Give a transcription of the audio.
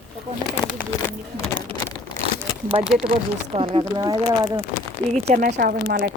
ఒక తగ్గిద్ది రెండింటి మీద. బడ్జెట్ కూడా చూసుకోవాలి కదా. మేము హైదరాబాద్ ఈ చెన్నై షాపింగ్ మాల్.